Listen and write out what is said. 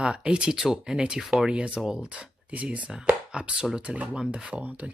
82 and 84 years old. This is absolutely wonderful, don't